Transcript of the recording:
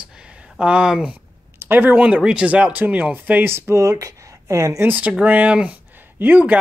Everyone that reaches out to me on Facebook and Instagram, you